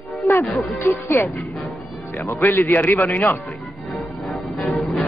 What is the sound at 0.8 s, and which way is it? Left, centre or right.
Speech, left.